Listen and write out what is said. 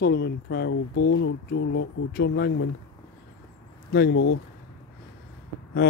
Solomon Prower were born, or John Langmore.